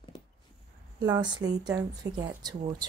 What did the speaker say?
Lastly, don't forget to water.